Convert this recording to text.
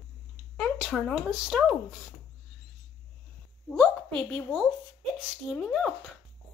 And turn on the stove. Look, baby wolf, it's steaming up.